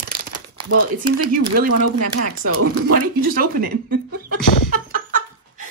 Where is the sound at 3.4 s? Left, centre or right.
Right.